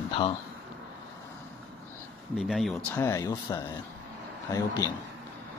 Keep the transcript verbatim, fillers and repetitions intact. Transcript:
汤，里面有菜有粉，还有饼。